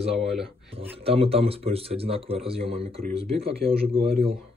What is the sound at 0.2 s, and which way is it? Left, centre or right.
Speech, centre.